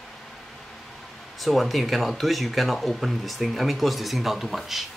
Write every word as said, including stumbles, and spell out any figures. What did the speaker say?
So one thing you cannot do is you cannot open this thing, I mean close this thing down too much.